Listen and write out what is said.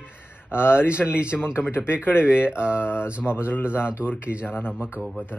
ریسنټلی چې مونږ کومې ټپې کړې وې، زما په زړه له ځانه تور کې جانانه مه کوه.